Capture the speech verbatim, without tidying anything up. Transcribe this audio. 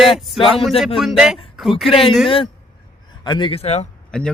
수학 문제 푼대 쿠크레이는 안녕히 계세요. 안녕.